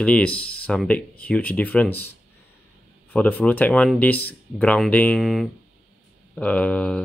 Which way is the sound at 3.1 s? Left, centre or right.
Centre.